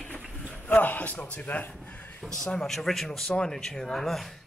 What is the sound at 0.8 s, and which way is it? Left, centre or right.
Speech, left.